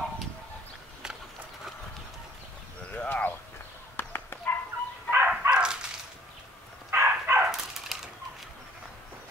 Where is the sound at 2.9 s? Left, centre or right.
Left.